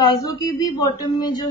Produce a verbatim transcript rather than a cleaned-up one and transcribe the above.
Palazzo के भी bottom में जो।